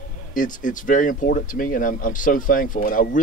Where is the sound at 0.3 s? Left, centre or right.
Left.